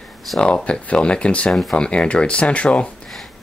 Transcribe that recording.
So I'll pick Phil Mickelson from Android Central.